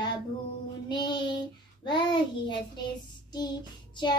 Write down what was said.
प्रभु ने, वही है सृष्टि।